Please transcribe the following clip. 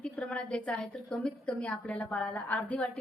किती प्रमाणात द्यायचं आहे, तर कमीत कमी आपल्याला बाळाला अर्धी वाटी.